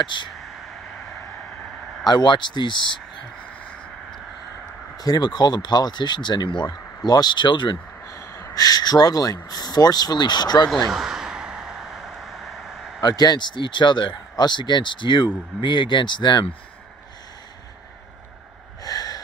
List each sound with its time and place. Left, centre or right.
0.0 s speech: left
0.4 s a sound: centre
2.0 s speech: left
4.9 s speech: left
7.7 s a sound: left
8.5 s speech: left
10.7 s a sound: centre
13.0 s speech: left
14.3 s speech: left
18.9 s wheeze: left